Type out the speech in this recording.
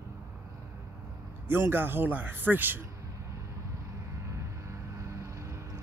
You don't got a whole lot of friction.